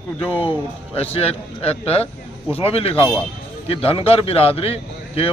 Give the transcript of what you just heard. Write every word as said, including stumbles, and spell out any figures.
जो S C act है उसमें भी लिखा हुआ कि धनगर बिरादरी।